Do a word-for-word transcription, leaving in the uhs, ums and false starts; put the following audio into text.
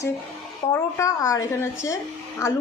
পরোটা আর এখানে হচ্ছে আলু।